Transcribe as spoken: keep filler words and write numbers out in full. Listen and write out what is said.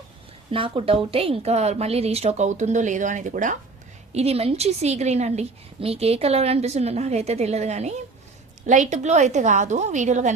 నాకు డౌటే, ఇంకా మళ్ళీ రీస్టాక్ అవుతుందో లేదో అనేది కూడా. ఇది మంచి సీ గ్రీన్ అండి. మీకు ఏ కలర్ కనిపిస్తుందో నాకైతే తెలియదు, కానీ లైట్ బ్లూ అయితే కాదు వీడియోలో.